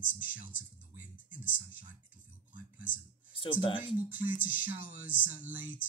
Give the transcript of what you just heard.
Some shelter from the wind. In the sunshine, it'll feel quite pleasant. So Still bad. The rain will clear to showers later.